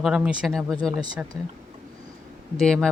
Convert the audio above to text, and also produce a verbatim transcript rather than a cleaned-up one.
করে মিশিয়ে নেব জলের সাথে। ডিম।